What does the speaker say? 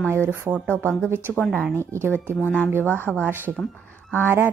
ഒരു ഫോട്ടോ പങ്കുവെച്ചുകൊണ്ടാണ് 23-ാം വിവാഹ വാർഷികം.